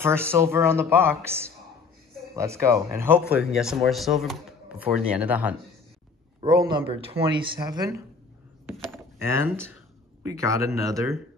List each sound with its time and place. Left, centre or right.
0.0 s speech: centre
9.5 s speech: centre